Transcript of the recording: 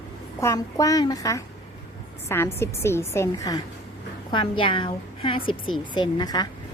ความกว้างนะคะ 34 เซนค่ะ ความยาว 54 เซนนะคะ